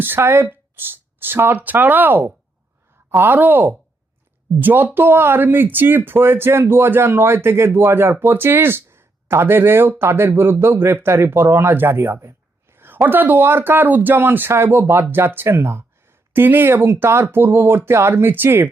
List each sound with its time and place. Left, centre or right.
0.0 s speech: right